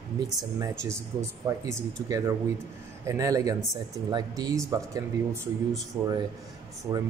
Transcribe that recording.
Mix and matches, it goes quite easily together with an elegant setting like this, but can be also used for a